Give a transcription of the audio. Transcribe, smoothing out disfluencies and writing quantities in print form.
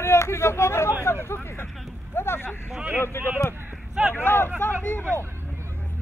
Evo ti ga, brat. Sam, sam, mirno!